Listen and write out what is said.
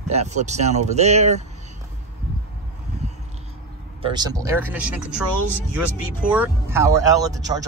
That flips down over there. Very simple air conditioning controls, USB port, power outlet to charge